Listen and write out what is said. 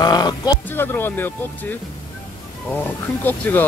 꺽지가 들어갔네요. 꺽지. 큰 꺽지가.